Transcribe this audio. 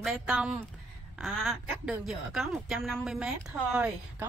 Bê tông, cách đường nhựa có 150 m thôi. Có.